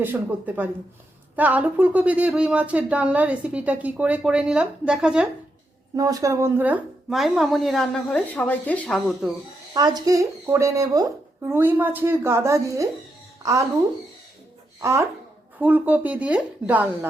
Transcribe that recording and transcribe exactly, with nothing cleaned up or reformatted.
পরিবেশন করতে পারি। তা আলু ফুলকপি দিয়ে রুই মাছের ডালনা রেসিপিটা কি করে করে নিলাম দেখা যাক। নমস্কার বন্ধুরা, মাই মামনি রান্নাঘরে সবাইকে স্বাগত। আজকে করে নেব রুই মাছের গাদা দিয়ে আলু আর ফুলকপি দিয়ে ডালনা।